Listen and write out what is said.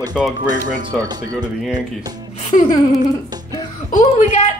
Like all great Red Sox, they go to the Yankees. Ooh, we got